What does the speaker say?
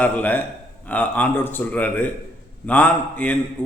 ஆண்டவர் சொல்கிறாரு, நான் என்